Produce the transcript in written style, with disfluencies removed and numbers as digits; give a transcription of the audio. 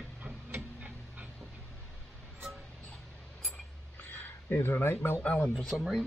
Here's an 8mm Allen for some reason.